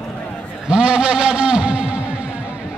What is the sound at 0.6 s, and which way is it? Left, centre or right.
A man's voice, centre.